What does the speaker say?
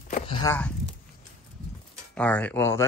All right, well,